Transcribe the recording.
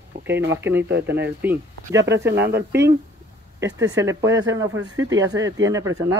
Ok, nomás que necesito detener el pin. Ya presionando el pin, se le puede hacer una fuercita y ya se detiene presionado.